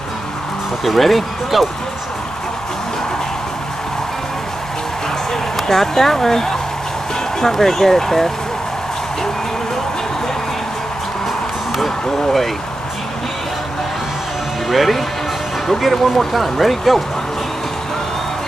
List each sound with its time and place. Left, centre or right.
0.8 s speech: centre
5.3 s speech: centre
14.7 s speech: centre